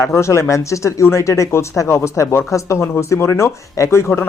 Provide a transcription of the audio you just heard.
সালে Manchester ইউনাইটেডে coach থাকা অবস্থায় বরখাস্ত হন হোসে মরিনহো। একই ঘটনা।